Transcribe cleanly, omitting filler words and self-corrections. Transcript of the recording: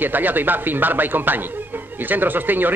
Si è tagliato i baffi in barba ai compagni. Il centro sostegno.